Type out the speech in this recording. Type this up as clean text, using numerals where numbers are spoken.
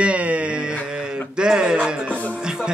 Damn, damn.